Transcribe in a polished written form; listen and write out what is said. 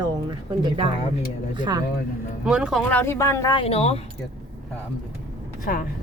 องนะเพิ่นอยากได้ มีฝามีอะไรเรียบร้อยนั่นนะ เหมือนของเราที่บ้านไร่เนาะ จะถามอยู่ ค่ะ